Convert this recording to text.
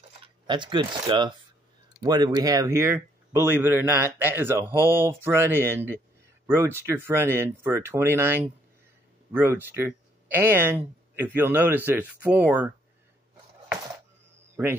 That's good stuff. What do we have here? Believe it or not, that is a whole front end, Roadster front end for a 29 Roadster. And if you'll notice, there's four.